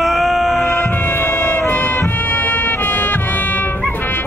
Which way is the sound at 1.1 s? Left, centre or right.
Left.